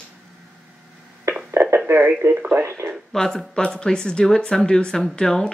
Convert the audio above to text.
That's a very good question. Lots of places do it. Some do, some don't.